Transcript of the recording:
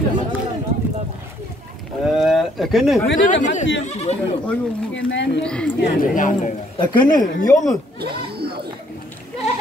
Ë kënë. Ë kënë, yom.